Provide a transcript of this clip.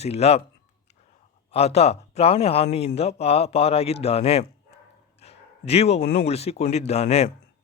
ಇಲ್ಲ. ಆತ ಪ್ರಾಣಹಾನಿಯಿಂದ ಪಾರಾಗಿದ್ದಾನೆ, ಜೀವವನ್ನು ಉಳಿಸಿಕೊಂಡಿದ್ದಾನೆ.